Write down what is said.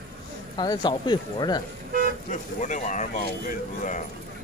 他得找会活的。会活那玩意儿吧，我跟你说的。